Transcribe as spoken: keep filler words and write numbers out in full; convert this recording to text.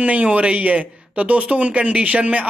नहीं हो रही है, तो दोस्तों उन कंडीशन में।